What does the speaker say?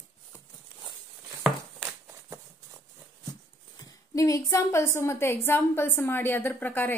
ನೀವು ಎಕ್ಸಾಂಪಲ್ಸ್ ಮತ್ತೆ ಎಕ್ಸಾಂಪಲ್ಸ್ ಮಾಡಿ ಅದರ ಪ್ರಕಾರ.